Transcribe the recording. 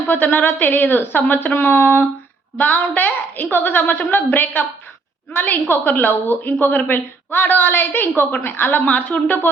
పోతున్నారో తెలియదు. సంవత్సరము బాగుంటే ఇంకొక సంవత్సరంలో బ్రేకప్, మళ్ళీ ఇంకొకరు లవ్, ఇంకొకరు పెళ్ళి, వాడు అలా అయితే ఇంకొకరిని అలా మార్చుకుంటూ.